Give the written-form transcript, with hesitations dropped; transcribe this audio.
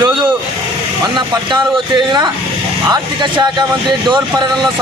ఈరోజు మొన్న 14వ తేదీన ఆర్థిక శాఖ మంత్రి డోన్ పర్యటనలో.